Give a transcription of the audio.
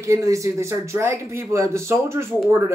Into these things, they start dragging people out. The soldiers were ordered